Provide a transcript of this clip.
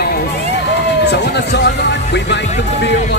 So on the sideline, we make them feel like